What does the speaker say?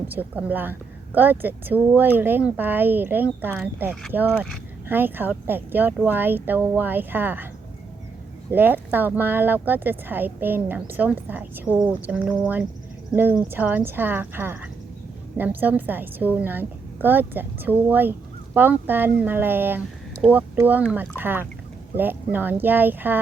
ชูกำลัง ก็จะช่วยเร่งใบเร่งการแตกยอด ให้เขาแตกยอดไวโตไวค่ะ และต่อมาเราก็จะใช้เป็นน้ำส้มสายชูจำนวน 1 ช้อนชาค่ะ น้ำส้มสายชูนั้นก็จะช่วยป้องกันแมลง พวกด้วงหมัดผัก และหนอนใยค่ะ